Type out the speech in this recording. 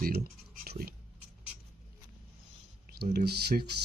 0 3. So it is 6.